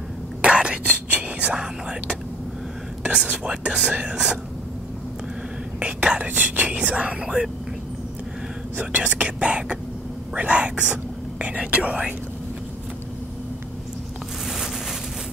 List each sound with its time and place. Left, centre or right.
0.4 s whispering: right
0.8 s whispering: right
1.5 s speech: centre
5.8 s speech: right
8.7 s speech: right